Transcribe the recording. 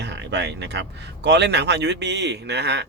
หายไปนะครับ ก็เล่นหนังผ่าน USB นะฮะ